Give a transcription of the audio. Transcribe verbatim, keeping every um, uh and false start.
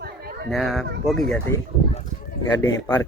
ત્યાં પહોંચી જશે. ગાડી પાર્ક.